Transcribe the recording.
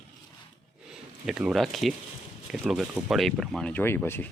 એટલું રાખીએ, કેટલું કેટલું પડે એ પ્રમાણે જોઈએ પછી.